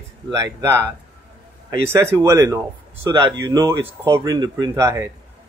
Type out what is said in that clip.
Like that, and you set it well enough so that you know it's covering the printer head.